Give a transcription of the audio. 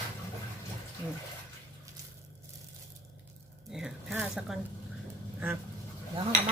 นี่ค่ะ ทาซะก่อน อ่ะ เดี๋ยวเฮาก็มา